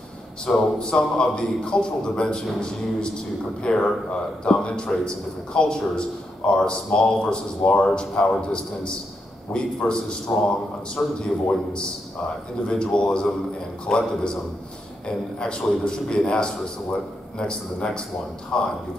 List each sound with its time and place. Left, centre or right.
0.5 s a man's voice: centre